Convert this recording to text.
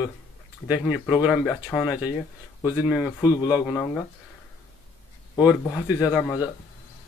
देखेंगे, प्रोग्राम भी अच्छा होना चाहिए। उस दिन मैं फुल व्लॉग बनाऊंगा और बहुत ही ज़्यादा मज़ा।